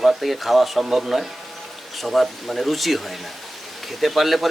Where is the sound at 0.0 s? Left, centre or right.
Centre.